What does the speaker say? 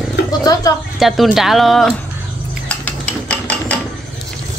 Cha tuôn trả lo.